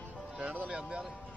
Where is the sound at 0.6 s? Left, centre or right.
Centre.